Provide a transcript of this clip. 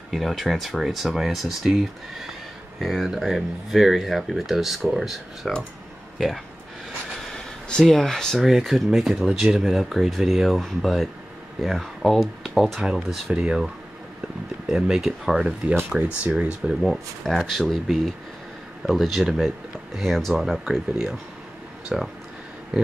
you know, transfer rates of my SSD, and I am very happy with those scores. So yeah. So yeah, sorry I couldn't make it a legitimate upgrade video, but yeah, I'll title this video and make it part of the upgrade series, but it won't actually be a legitimate hands-on upgrade video. So.